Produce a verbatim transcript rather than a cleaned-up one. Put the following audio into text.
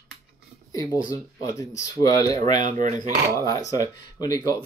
It wasn't, I didn't swirl it around or anything like that. So when it got